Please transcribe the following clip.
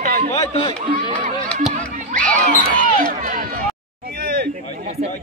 Vai, Tai.